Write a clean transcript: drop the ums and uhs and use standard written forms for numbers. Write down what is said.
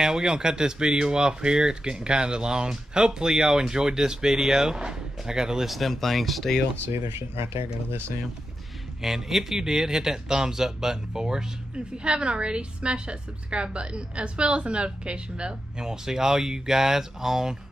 Now we're gonna cut this video off here. It's getting kind of long. Hopefully y'all enjoyed this video. I gotta list them things still. See, they're sitting right there. I gotta list them. And if you did, hit that thumbs up button for us. And if you haven't already, smash that subscribe button as well as the notification bell. And we'll see all you guys on